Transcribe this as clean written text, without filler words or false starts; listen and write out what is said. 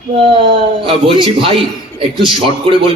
বলছি ভাই, একটু শর্ট করে বল।